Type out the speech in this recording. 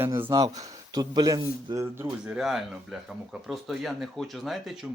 Я не знав. Тут, блін, друзі, реально, бляха-муха. Просто я не хочу, знаєте чому?